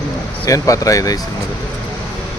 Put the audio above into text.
ಏನು ಪಾತ್ರ ಇದೆ ಈ ಸಿನಿಮಾದಲ್ಲಿ?